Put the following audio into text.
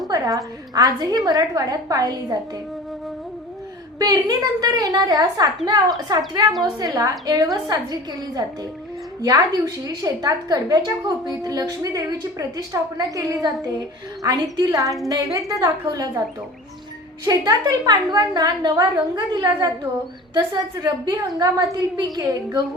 परंपरा आजही मराठवाड्यात पाळली जाते. पेरणीनंतर येणाऱ्या सातव्या अमावस्येला येळवस साजरी केली जाते. या दिवशी शेतात कडब्याच्या खोपीत लक्ष्मी देवीची प्रतिष्ठापना केली जाते आणि तिला नैवेद्य दाखवला जातो. शेतातील पांडवांना नवा रंग दिला जातो. तसंच रब्बी हंगामातील पिके गहू.